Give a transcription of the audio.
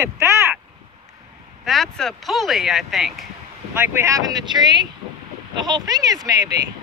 Look at that. That's a pulley, I think, like we have in the tree. The whole thing is maybe.